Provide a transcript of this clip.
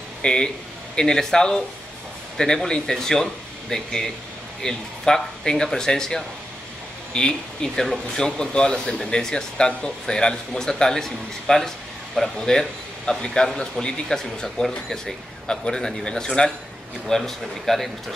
En el Estado tenemos la intención de que el FAC tenga presencia y interlocución con todas las dependencias, tanto federales como estatales y municipales, para poder aplicar las políticas y los acuerdos que se acuerden a nivel nacional y poderlos replicar en nuestro